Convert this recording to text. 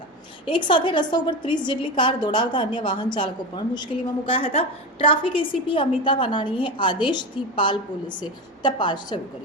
એક સાથે રસ્તા ઉપર 30 જેટલી કાર દોડાવતા અન્ય વાહન ચાલકો પણ મુશ્કેલીમાં મુકાયા હતા. ટ્રાફિક એસીપી અમિતા વાનાણીએ આદેશથી પાલ પોલીસે તપાસ શરૂ કરી.